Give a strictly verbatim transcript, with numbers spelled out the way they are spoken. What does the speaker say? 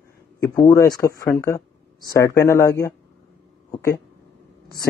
ये पूरा इसका फ्रंट का साइड पैनल आ गया। ओके।